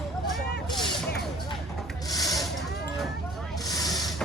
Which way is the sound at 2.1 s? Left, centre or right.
Centre.